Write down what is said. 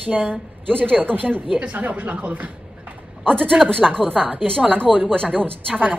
偏，尤其是这个更偏乳液。这强调不是兰蔻的饭。哦，这真的不是兰蔻的饭啊！也希望兰蔻如果想给我们恰饭的话。